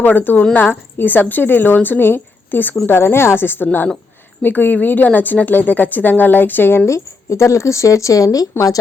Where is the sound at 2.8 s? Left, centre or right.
Left.